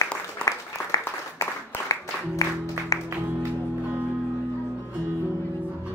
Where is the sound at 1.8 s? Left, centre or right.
Left.